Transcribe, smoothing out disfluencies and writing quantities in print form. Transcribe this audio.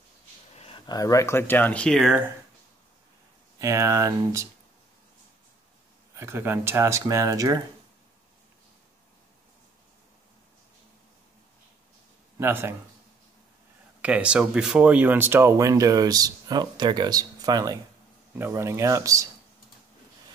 I right click down here and I click on Task Manager. Nothing. Okay, so before you install Windows, oh, there it goes, finally. No running apps.